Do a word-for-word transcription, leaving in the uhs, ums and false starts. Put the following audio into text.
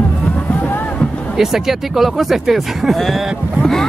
Esse aqui é tricolor com certeza. É.